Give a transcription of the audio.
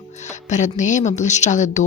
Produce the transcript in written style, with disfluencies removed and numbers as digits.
Перед ними блищали.